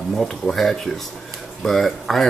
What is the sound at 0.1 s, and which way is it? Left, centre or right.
Speech, centre.